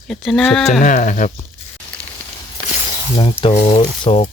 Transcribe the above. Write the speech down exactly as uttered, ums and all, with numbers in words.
เกจนา เจนาครับ นางโตโศก